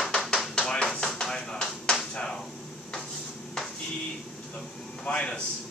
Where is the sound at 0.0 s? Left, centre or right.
Centre.